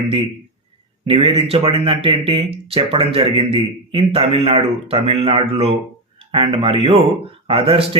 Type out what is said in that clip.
నివేదించబడింది అంటే ఏంటి? చెప్పడం జరిగింది. ఇన్ తమిళనాడు, తమిళనాడులో, అండ్ మరియు అదర్.